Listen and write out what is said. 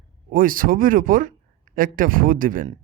ওই ছবির উপর একটা ফু দিবেন।